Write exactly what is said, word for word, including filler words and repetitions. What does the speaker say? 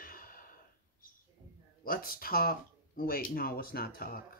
Let's talk. Wait, no, let's not talk.